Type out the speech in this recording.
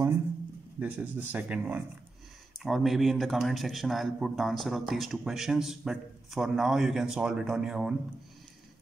One, this is the second one. Or maybe in the comment section I'll put the answer of these two questions, but for now you can solve it on your own.